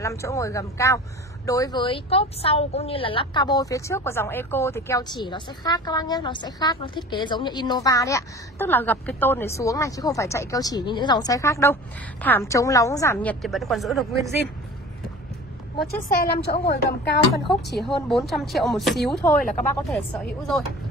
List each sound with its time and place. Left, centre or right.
0.0 s speech: centre
16.2 s speech: left
17.7 s speech: centre